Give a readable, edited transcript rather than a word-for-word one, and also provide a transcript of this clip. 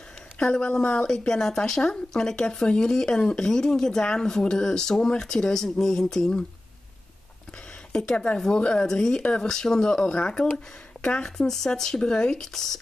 Hallo allemaal, ik ben Natasja en ik heb voor jullie een reading gedaan voor de zomer 2019. Ik heb daarvoor drie verschillende orakelkaartensets gebruikt.